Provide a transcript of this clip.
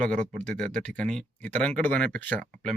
गरज पडते त्या त्या ठिकाणी इतरांकडे जाण्यापेक्षा आपल्या.